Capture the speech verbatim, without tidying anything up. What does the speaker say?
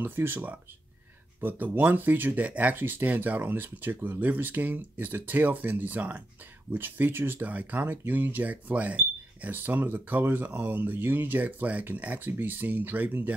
The fuselage. But the one feature that actually stands out on this particular livery scheme is the tail fin design, which features the iconic Union Jack flag, as some of the colors on the Union Jack flag can actually be seen draping down.